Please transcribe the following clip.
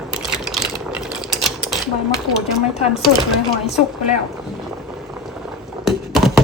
ใบมะกรูดยังไม่ทันสุกเลยหอยสุกไปแล้ว